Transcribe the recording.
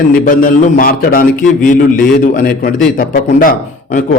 నిబంధనలు మార్చడానికి వీలు లేదు అనేటువంటిది తప్పకుండా మనకు.